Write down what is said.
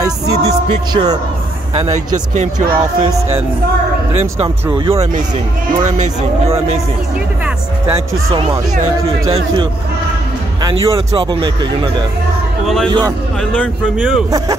I see this picture and I just came to your office and dreams come true. You're amazing. You're amazing. You're amazing. You're the best. Thank you so much. Thank you. Thank you. And you're a troublemaker, you know that. Well, I learned from you.